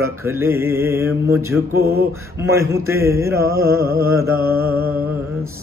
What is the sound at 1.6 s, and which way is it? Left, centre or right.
Mantra, right.